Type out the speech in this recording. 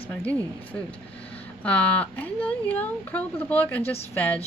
But I do need to eat food. And then, you know, curl up with a book and just veg.